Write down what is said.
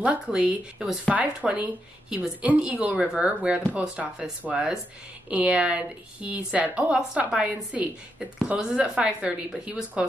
Luckily, it was 5:20. He was in Eagle River, where the post office was, and he said, oh, I'll stop by and see. It closes at 5:30, but he was close.